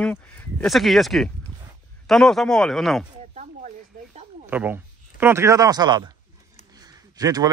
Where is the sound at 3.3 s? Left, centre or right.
Right.